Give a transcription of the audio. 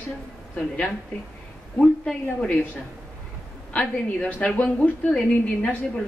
Tolerante, culta y laboriosa. Ha tenido hasta el buen gusto de no indignarse por los